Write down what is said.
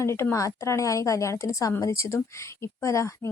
കണ്ടിട്ട് മാത്രമാണ് ഞാൻ ഈ കല്യാണത്തിന് സമ്മതിച്ചതും. ഇപ്പോൾ ഇതാ.